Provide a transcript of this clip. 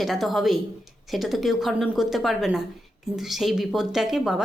সেটা তো হবেই, সেটা তো কেউ খণ্ডন করতে পারবে না, কিন্তু সেই বিপদটাকে বাবা।